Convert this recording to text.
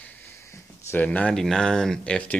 It's a 99 F-2.